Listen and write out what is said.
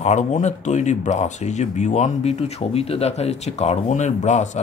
কার্বনের তৈরি ব্রাশ, এই যে B1 B2 ছবিতে দেখা যাচ্ছে কার্বনের ব্রাশ। আর